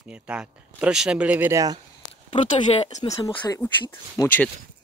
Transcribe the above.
Je tak. Proč nebyly videa? Protože jsme se museli učit. Mučit.